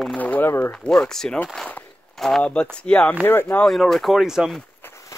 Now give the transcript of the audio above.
Or whatever works. But yeah, I'm here right now, recording some.